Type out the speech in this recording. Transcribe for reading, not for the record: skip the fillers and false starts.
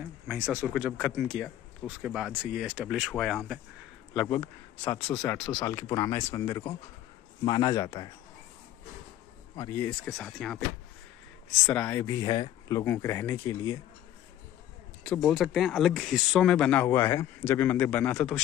महिषासुर को जब ख़त्म किया तो उसके बाद से ये एस्टेब्लिश हुआ। यहाँ पे लगभग 700 से 800 साल की पुराना इस मंदिर को माना जाता है। और ये इसके साथ यहाँ पे सराय भी है लोगों के रहने के लिए। तो बोल सकते हैं अलग हिस्सों में बना हुआ है। जब ये मंदिर बना था तो।